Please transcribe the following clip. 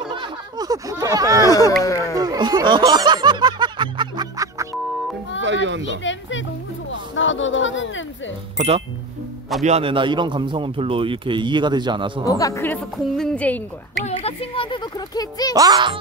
캠프파이어 한다. 이 냄새 너무 좋아. 나도. 타는 냄새. 가자. 아, 미안해. 나 이런 감성은 별로 이렇게 이해가 되지 않아서. 너가 그래서 공능제인 거야. 너 여자친구한테도 그렇게 했지? 아!